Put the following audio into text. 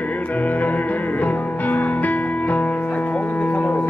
I told him to come early.